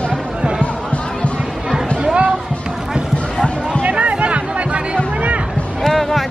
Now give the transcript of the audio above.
Gọi.